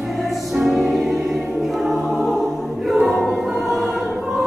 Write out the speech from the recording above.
心有永恒。